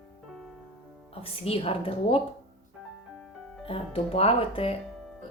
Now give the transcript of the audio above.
В свій гардероб додати.